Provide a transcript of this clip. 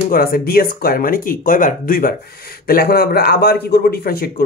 করা আছে D square, মানে কি কয়বার? দুইবার। তাহলে এখন আমরা আবার কি করবো? ডিফারেন্সিয়েট করবো।